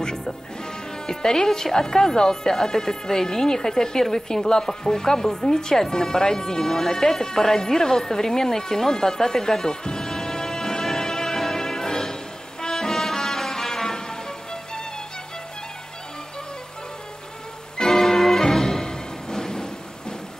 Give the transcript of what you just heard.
Ужасов. И Старевич отказался от этой своей линии, хотя первый фильм «В лапах паука» был замечательно пародийный. Он опять пародировал современное кино 20-х годов.